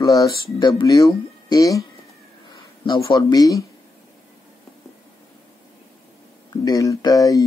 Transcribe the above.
Plus WA. Now for B, delta.